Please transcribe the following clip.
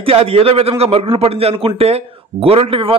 అయితే అది ఏదో విధంగా మరుగున పడింది అనుకుంటే గోరంట్ల వివాదం.